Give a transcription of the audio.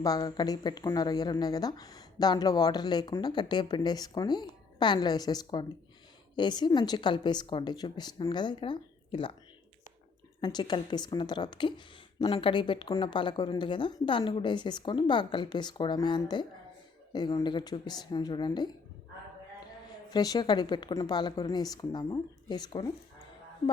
బాగా కడిగి పెట్టుకున్న రొయ్యలు ఉన్నాయి కదా, దాంట్లో వాటర్ లేకుండా గట్టిగా పిండేసుకొని ప్యాన్లో వేసేసుకోండి. వేసి మంచిగా కలిపేసుకోండి. చూపిస్తున్నాను కదా ఇక్కడ, ఇలా మంచిగా కలిపేసుకున్న తర్వాతకి మనం కడిగి పెట్టుకున్న పాలకూర ఉంది కదా, దాన్ని కూడా వేసేసుకొని బాగా కలిపేసుకోవడమే అంతే. ఇదిగోండి ఇక్కడ చూపిస్తున్నాను చూడండి. ఫ్రెష్గా కడిగి పెట్టుకున్న పాలకూరని వేసుకుందాము. వేసుకొని.